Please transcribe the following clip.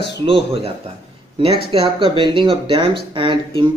Slow हो जाता है। नेक्स्ट क्या है आपका building of dams and.